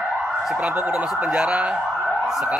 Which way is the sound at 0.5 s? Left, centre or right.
Centre.